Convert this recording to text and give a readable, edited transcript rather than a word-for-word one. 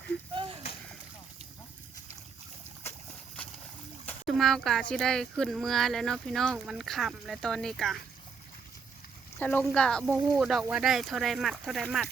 ຊຸມເຮົາກະຊິໄດ້ขึ้นเมือแล้วเนาะพี่น้อง มันค่ำแล้วตอนนี้กะ สาวลงกะบ่ฮู้ดอกว่าได้เท่าใดมัดเท่าใดมัด